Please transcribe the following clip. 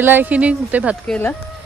এইখিনি গোটেই ভাতকেৰেলা।